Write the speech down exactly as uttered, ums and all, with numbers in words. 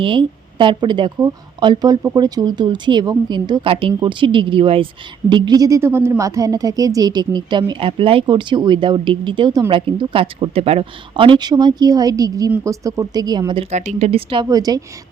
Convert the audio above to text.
তারপরে দেখো অল্প অল্প করে চুল তুলছি এবং কিন্তু কাটিং করছি degree wise. Degree যদি তোমাদের মাথায় না থাকে, যেই টেকনিকটা আমি অ্যাপ্লাই করছি উইদাউট ডিগ্রিতেও তোমরা কিন্তু কাজ করতে পারো। অনেক সময় কি হয়, ডিগ্রি মুখস্থ করতে গিয়ে আমাদের কাটিংটা ডিস্টার্ব হয়ে যায়।